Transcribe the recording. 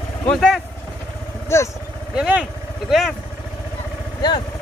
¿Cómo estás? Yes. Bien, bien. ¿Te cuidas? Dios.